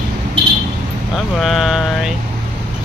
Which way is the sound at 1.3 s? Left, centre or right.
Centre.